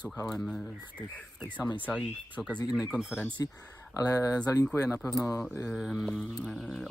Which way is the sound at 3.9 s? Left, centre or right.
Left.